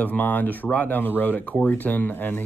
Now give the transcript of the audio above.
Of mine just right down the road at Corryton, and